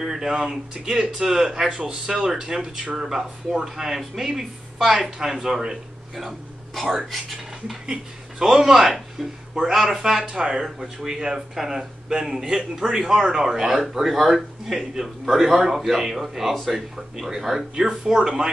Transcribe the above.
Down to get it to actual cellar temperature about 4 times, maybe 5 times already. And I'm parched. So am I. We're out of Fat Tire, which we have kind of been hitting pretty hard already. Hard, pretty hard? Pretty hard? Okay, yeah. Okay. I'll say pretty hard. You're 4 to my